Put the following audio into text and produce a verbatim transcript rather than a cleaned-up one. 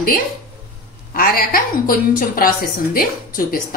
ఆరాక ఇంకొంచెం ప్రాసెస్ ఉంది, చూపిస్తా.